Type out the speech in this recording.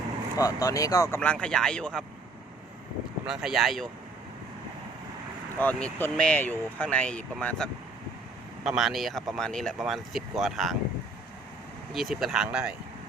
ก็ตอนนี้ก็กำลังขยายอยู่ครับ กำลังขยายอยู่ ก็มีต้นแม่อยู่ข้างในอีกประมาณสัก ประมาณนี้ครับ ประมาณนี้แหละประมาณ10กว่ากระถาง20กระถางได้